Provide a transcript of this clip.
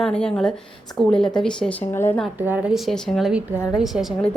ഞങ്ങൾ സ്കൂളിലത്തെ വിശേഷങ്ങൾ, നാട്ടുകാരുടെ വിശേഷങ്ങൾ, വീട്ടുകാരുടെ വിശേഷങ്ങൾ.